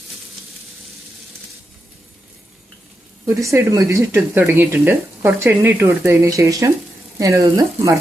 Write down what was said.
ഒരു സൈഡ് മുരിഞ്ഞിട്ട് തുടങ്ങിയിട്ടുണ്ട്. കുറച്ച് എണ്ണ ഇട്ട് കൊടുത്തതിന് ശേഷം ഞാനതൊന്ന്